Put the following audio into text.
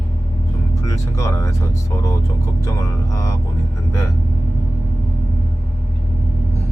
좀 풀릴 생각을 안 해서 서로 좀 걱정을 하고는 있는데.